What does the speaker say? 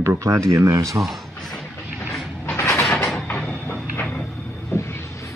Bruichladdich in there as well.